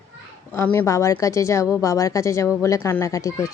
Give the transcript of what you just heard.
আমি বাবার কাছে যাব, বাবার কাছে যাব বলে কান্নাকাটি করছে।